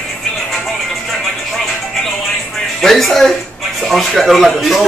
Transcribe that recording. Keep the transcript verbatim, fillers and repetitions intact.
What you say? So I'm strapped up like a troll.